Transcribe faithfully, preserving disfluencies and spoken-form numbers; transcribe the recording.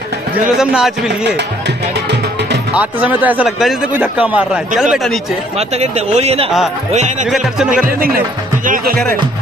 जिसमें हम नाच भी लिए। आते समय तो ऐसा लगता है जैसे कोई धक्का मार रहा है, चल बेटा नीचे। माता के वो ही है ना, हाँ, वही है ना, दर्शन कर रहे तुमने, वही तो कह रहे हैं।